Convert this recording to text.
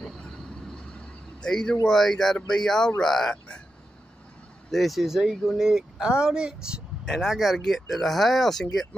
Either way, that'll be all right. This is Eagle Nick Audits, and I got to get to the house and get